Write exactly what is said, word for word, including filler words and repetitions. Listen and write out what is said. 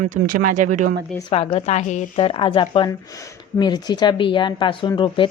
तुमचे माझ्या व्हिडिओमध्ये स्वागत आहे. तर आज आपण मिरचीच्या बियांपासून रोपे.